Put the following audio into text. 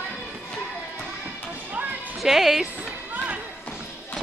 Chase.